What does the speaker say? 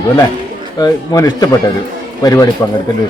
അല്ലേ? മോൻ ഇഷ്ടപ്പെട്ട ഒരു പരിപാടി പങ്കെടുത്തതിൽ.